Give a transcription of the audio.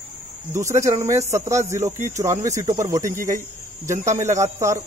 दूसरे चरण में 17 जिलों की 94 सीटों पर वोटिंग की गई। जनता में लगातार